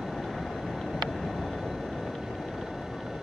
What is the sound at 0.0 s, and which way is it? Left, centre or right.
Vehicle, centre.